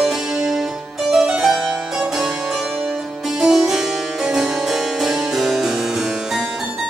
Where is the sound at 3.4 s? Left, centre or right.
Centre.